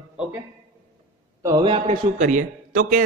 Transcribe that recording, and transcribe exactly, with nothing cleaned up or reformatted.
Okay, તો હવે આપણે શું કરીએ? તો કે